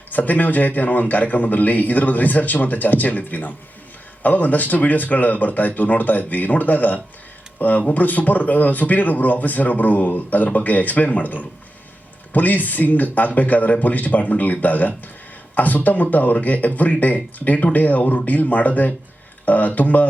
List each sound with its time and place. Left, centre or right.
0.1 s speech: left